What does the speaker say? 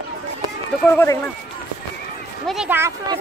रुको रुको देखना। मुझे घास।